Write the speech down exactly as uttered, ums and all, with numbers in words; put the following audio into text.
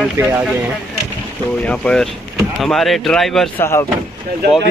पे आ गए हैं। तो यहाँ पर हमारे ड्राइवर साहब बॉबी।